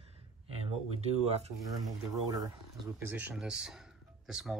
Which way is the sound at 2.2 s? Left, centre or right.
Centre.